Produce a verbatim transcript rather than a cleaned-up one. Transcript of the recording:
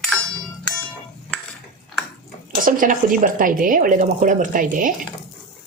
ರಸಂ ಚೆನ್ನಾಗಿ ಕುದಿ ಬರ್ತಾ ಇದೆ, ಒಳ್ಳೆ ಘಮ ಕೂಡ ಬರ್ತಾ ಇದೆ.